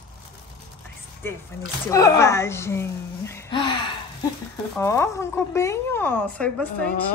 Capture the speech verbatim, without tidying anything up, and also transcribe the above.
A Stephanie selvagem. Ó, arrancou bem, ó. Saiu bastante.